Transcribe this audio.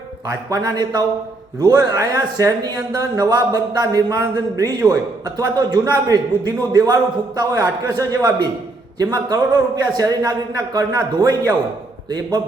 ભાજપાના નેતાઓ. રોજ અહીંયા શહેરની અંદર નવા બનતા નિર્માણાધીન બ્રિજ હોય અથવા તો જૂના બ્રિજ, બુદ્ધિનું દેવાળું ફૂંકતા હોય હાટકેશ્વર જેવા બ્રિજ, જેમાં કરોડો રૂપિયા શહેરી નાગરિકના કરના ધોવાઈ ગયા હોય, તો એ પણ.